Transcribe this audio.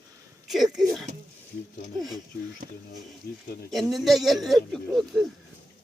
Çöküyor. Bir tane kepçe, üç tane, bir tane kepçe, üç tane Kendinde gelir adam. Şükrü.